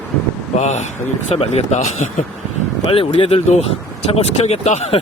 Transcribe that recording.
와, 이렇게 살면 안 되겠다. 빨리 우리 애들도 창업시켜야겠다.